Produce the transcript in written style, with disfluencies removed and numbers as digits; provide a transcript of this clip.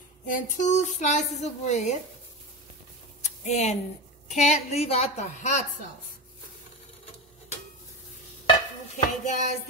And 2 slices of bread. And can't leave out the hot sauce. Okay, guys,